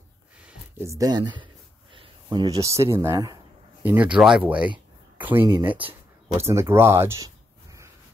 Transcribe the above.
Is then when you're just sitting there in your driveway cleaning it, or it's in the garage.